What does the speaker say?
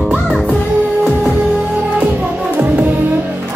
辛い言葉で。